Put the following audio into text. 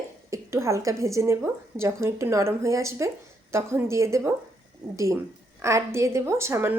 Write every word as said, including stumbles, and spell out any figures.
একটু হালকা ভেজে নেব। যখন একটু নরম হয়ে আসবে তখন দিয়ে দেব ডিম, আর দিয়ে দেব সামান্য।